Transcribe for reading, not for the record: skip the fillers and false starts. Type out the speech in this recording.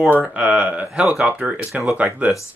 Helicopter, it's going to look like this.